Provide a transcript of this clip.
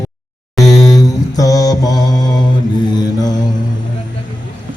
কেউ তা মানে না।